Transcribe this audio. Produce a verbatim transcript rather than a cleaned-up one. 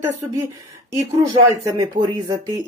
Собі і кружальцями порізати.